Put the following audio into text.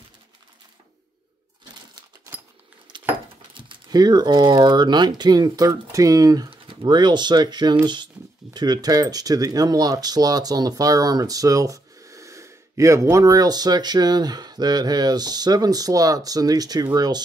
Here are 1913 rail sections to attach to the M-LOK slots on the firearm itself. You have one rail section that has 7 slots in these two rail